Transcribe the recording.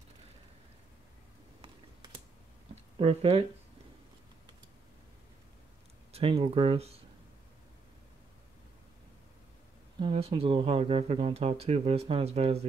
Perfect. Tangle Growth. Oh, this one's a little holographic on top too, but it's not as bad as the